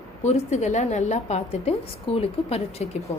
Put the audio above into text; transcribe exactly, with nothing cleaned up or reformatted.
பொருத்துகளாக நல்லா பார்த்துட்டு ஸ்கூலுக்கு பரீட்சைக்கு போங்க.